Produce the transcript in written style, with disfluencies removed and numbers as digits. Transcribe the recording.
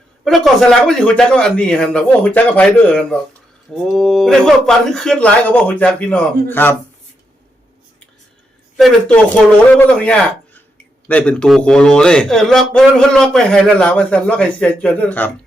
มันต้องกองสลากก็บ่สิฮู้จักกับอันนี้หั่นดอก บ่ฮู้จักกับไผเด้อหั่นดอก โอ้ ในความฝันคือคิดหลายก็บ่ฮู้จักพี่น้อง ครับ ได้เป็นตัวโคโลเลยบ่ต้องยาก ได้เป็นตัวโคโลเลย เออ ล็อก เพิ่นล็อกไปให้แล้วล่ะว่าซั่น ล็อกให้เสี่ยจวน ครับ